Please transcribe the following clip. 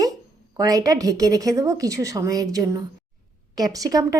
কড়াইটা ঢেকে রেখে দেবো কিছু সময়ের জন্য। ক্যাপসিকামটা।